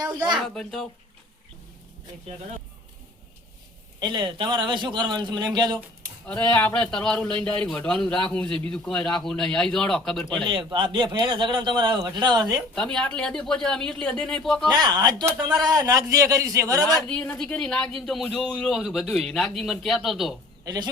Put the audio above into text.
બંધો. એક સેકન્ડ હો. એટલે તમારે હવે શું કરવાનું છે, મને એમ કહેજો. અરે, આપણે તલવારું લઈને ડાયરેક્ટ વઢવાનું રાખવું છે, બીજું કોઈ રાખવું નહીં. આઈ જોડો, ખબર પડે. એટલે આ બે ભાઈના ઝઘડા તમારે હવે વઢડાવા છે એમ? તમે આટલી હદે પહોંચ્યા, અમે એટલી હદે નહીં પહોંચો. ના, આજ તો તમારા નાગજીએ કરી છે, બરાબર? નાગજી નથી કરી, નાગજી તો હું જોવું રહ્યો છું બધું. નાગજી મને કહેતો હતો. એટલે શું?